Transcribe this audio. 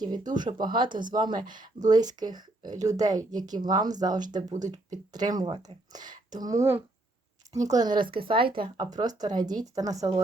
І дуже багато з вами близьких людей, які вам завжди будуть підтримувати. Тому ніколи не розкисайте, а просто радіть та насолоджуйтесь.